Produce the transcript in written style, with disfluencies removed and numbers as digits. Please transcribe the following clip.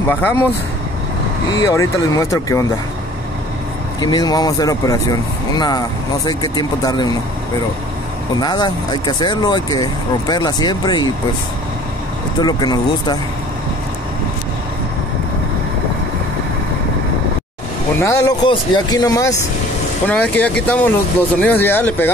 Bajamos y ahorita les muestro qué onda. Aquí mismo vamos a hacer la operación. No sé qué tiempo tarde uno, pero pues nada, hay que hacerlo, hay que romperla siempre y pues esto es lo que nos gusta. Pues nada, locos, y aquí nomás, una vez que ya quitamos los tornillos, ya le pegamos.